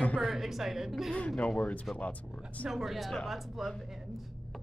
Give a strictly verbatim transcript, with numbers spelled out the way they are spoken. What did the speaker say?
Super excited. No words, but lots of words. Yeah. No words, but lots of love and.